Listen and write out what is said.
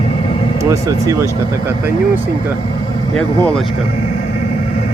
Ось оцівочка така тонюсінька, як голочка.